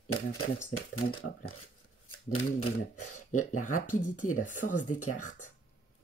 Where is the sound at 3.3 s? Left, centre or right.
Left.